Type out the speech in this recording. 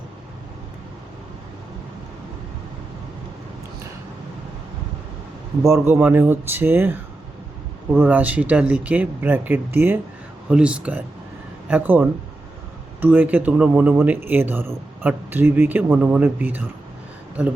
বর্গ মানে হচ্ছে পুরো রাশিটা লিখে ব্র্যাকেট দিয়ে হোল স্কয়ার। এখন 2 একে তোমরা মনে মনে এ ধরো আর 3 বিকে মনে মনে বি ধরো। তাহলে।